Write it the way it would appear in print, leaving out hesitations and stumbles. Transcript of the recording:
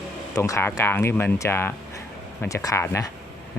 ตรงขากลางนี่มันจะขาดนะ